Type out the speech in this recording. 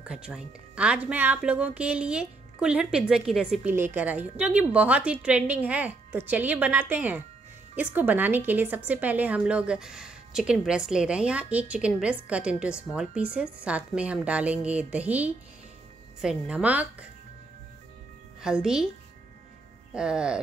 Joint. आज मैं आप लोगों के लिए कुल्हड़ पिज़्ज़ा की रेसिपी लेकर आई हूँ जो कि बहुत ही ट्रेंडिंग है। तो चलिए बनाते हैं। इसको बनाने के लिए सबसे पहले हम लोग चिकन ब्रेस्ट ले रहे हैं। यहाँ एक chicken breast cut into small pieces. साथ में हम डालेंगे दही, फिर नमक, हल्दी,